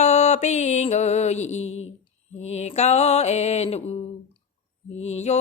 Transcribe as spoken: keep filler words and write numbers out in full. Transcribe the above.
Bị người cao e nụ.